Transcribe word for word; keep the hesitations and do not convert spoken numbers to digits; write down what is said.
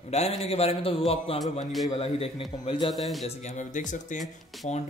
Diana menu के बारे में तो वो आपको यहाँ पे वन you आई वाला ही देखने को मिल जाता है, जैसे कि यहाँ पे आप देख सकते हैं फॉन्ट।